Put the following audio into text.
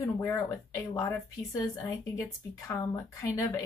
You can wear it with a lot of pieces, and I think it's become kind of a